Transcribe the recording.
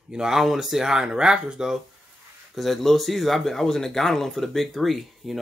You know, I don't want to sit high in the rafters, though, because at Little Caesars, I was in the gondola for the big three.